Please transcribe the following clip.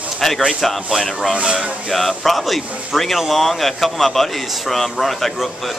I had a great time playing at Roanoke. Probably bringing along a couple of my buddies from Roanoke that I grew up with.